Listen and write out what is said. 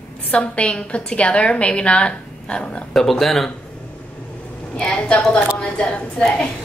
Something put together, maybe not. I don't know. Double denim. Yeah, I doubled up on the denim today.